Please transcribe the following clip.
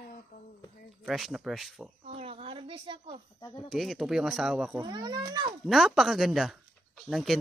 Fresh na fresh po. Oh, naka-harvest ako. Okay, ito po yung asawa ko. Napakaganda ng.